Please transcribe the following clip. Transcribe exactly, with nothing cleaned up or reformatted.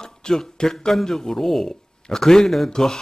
저 객관적으로 아, 그 얘기는 그.